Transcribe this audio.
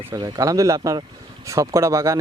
আলহামদুলিল্লাহ আপনার সবকটা বাগান।